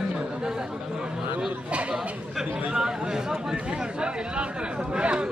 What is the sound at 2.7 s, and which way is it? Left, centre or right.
Speech, centre.